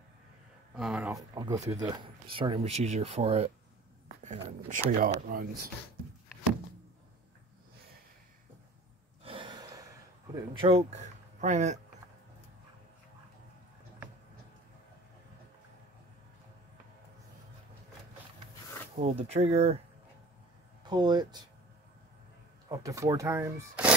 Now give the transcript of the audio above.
And I'll go through the starting procedure for it and show you how it runs. Put it in choke, prime it. Hold the trigger, pull it up to 4 times.